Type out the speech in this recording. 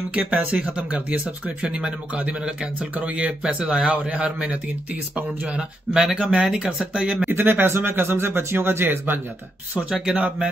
के पैसे ही खत्म कर दिए, सब्सक्रिप्शन ही मैंने मुका दी। मैंने कहा कैंसिल करो, ये पैसे जाया हो रहे हैं हर महीने 30 पाउंड जो है ना। मैंने कहा मैं नहीं कर सकता ये, इतने पैसों में कसम से बच्चियों का जहेज बन जाता है। सोचा कि ना अब मैं।